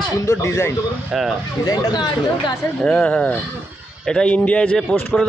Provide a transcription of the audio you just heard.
সুন্দর ডিজাইন। হ্যাঁ, ডিজাইনটা খুব সুন্দর। হ্যাঁ হ্যাঁ, এটা ইন্ডিয়ায় যে পোস্ট করে।